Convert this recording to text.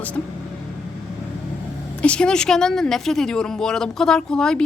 Çalıştım. Eşkenar üçgenden de nefret ediyorum bu arada. Bu kadar kolay bir